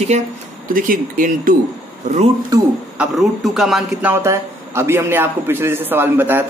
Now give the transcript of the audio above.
ठीक है, तो देखिए इंटू √2, अब √2 का मान कितना होता है, अभी हमने आपको पिछले जैसे सवाल में बताया।